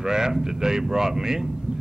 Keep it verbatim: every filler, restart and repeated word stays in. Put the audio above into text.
Draft that they brought me.